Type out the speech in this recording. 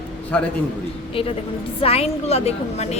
3.5 ভরি। এটা দেখুন ডিজাইনগুলো দেখুন, মানে।